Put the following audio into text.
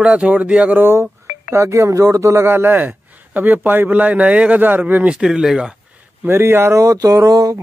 थोड़ा छोड़ दिया करो ताकि हम जोड़ तो लगा लें। अब ये पाइपलाइन है, 1000 रुपये मिस्त्री लेगा। मेरी यारो चोरो।